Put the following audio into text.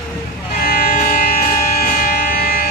(no speech)